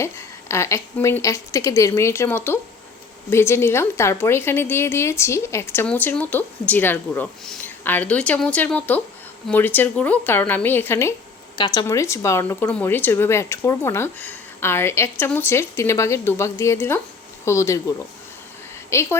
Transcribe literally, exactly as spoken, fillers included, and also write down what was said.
এক মিনিট, এক থেকে দেড় মিনিটের মতো ভেজে নিলাম। তারপরে এখানে দিয়ে দিয়েছি এক চামচের মতো জিরার গুঁড়ো আর দুই চামচের মতো মরিচের গুঁড়ো, কারণ আমি এখানে কাঁচামরিচ বা অন্য কোনো মরিচ ওইভাবে অ্যাড করব না। আর এক চামচের তিনে ভাগের দুভাগ দিয়ে দিলাম হলুদের গুঁড়ো। এই।